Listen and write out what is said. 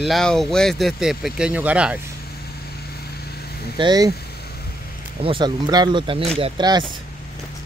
Lado west de este pequeño garage. Ok. Vamos a alumbrarlo también de atrás.